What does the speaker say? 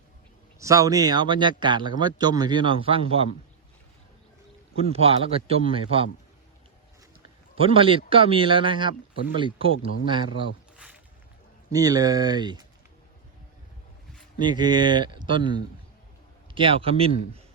เช้านี่เอาบรรยากาศแล้วก็มาจ่มให้พี่น้องฟังพร้อม คุณพ่อแล้วก็จ่มให้พร้อม ผลผลิตก็มีแล้วนะครับ ผลผลิตโคกหนองนาเรา นี่เลย นี่คือต้นแก้วขมิ้น